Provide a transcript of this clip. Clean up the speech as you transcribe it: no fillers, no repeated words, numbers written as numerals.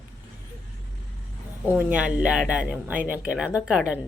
ഊഞ്ഞാലിലാടാനും അതിനൊക്കെയാണ്. അതൊക്കെ അവിടെ ഉണ്ട്.